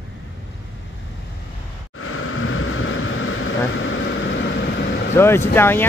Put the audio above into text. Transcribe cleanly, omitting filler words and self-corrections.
Đấy. Rồi xin chào anh em.